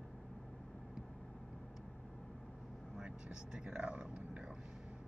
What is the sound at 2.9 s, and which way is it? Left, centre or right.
Speech, centre.